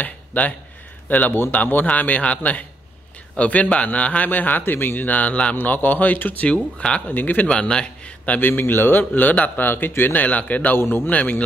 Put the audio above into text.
Đây, đây là 48V 20H này. Ở phiên bản 20H thì mình làm nó có hơi chút xíu khác ở những cái phiên bản này. Tại vì mình lỡ đặt cái chuyến này là cái đầu núm này mình.